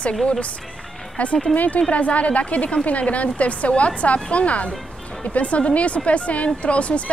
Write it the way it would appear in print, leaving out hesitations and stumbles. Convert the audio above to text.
Seguros? Recentemente, uma empresária daqui de Campina Grande teve seu WhatsApp clonado. E pensando nisso, o PCN trouxe um